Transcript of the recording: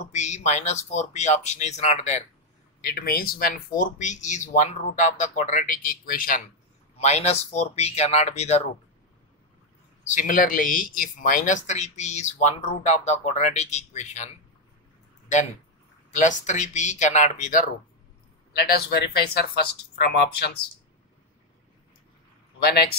4p minus 4p option is not there. It means when 4p is one root of the quadratic equation, minus 4p cannot be the root. Similarly, if minus 3p is one root of the quadratic equation, then plus 3p cannot be the root. Let us verify, sir, first from options. When x